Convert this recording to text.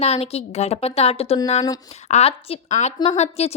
గడప దాటుతున్నాను. ఆత్మహత్య.